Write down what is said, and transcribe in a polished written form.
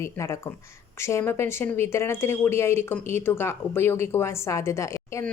നടക്കും. ക്ഷേമ പെൻഷൻ വിതരണത്തിന് കൂടിയായിരിക്കും ഈ തുക ഉപയോഗിക്കുവാൻ സാധ്യത.